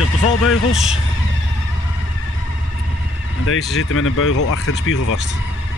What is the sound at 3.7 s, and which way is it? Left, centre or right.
Speech, left.